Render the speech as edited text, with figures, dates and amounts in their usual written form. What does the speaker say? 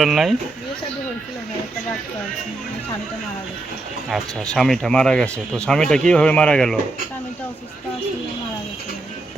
নাই? বিয়ে শাদী হয়েছিল ভাই, একটা বাচ্চা আছে, আমার স্বামীটা মারা গেছে। আচ্ছা, স্বামীটা মারা গেছে। তো স্বামীটা কিভাবে মারা গেল? স্বামীটা অসুস্থ ছিল, মারা গেছে ভাই।